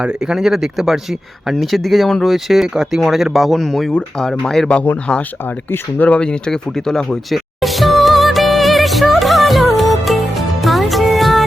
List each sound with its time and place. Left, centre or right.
0.3 s speech: centre
1.5 s speech: centre
2.2 s speech: centre
3.6 s speech: centre
6.0 s speech: left
6.5 s speech: centre
7.3 s music: centre